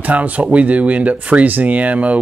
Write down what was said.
Times what we do, we end up freezing the ammo.